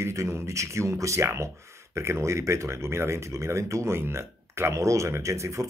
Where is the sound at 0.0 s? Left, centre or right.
Right.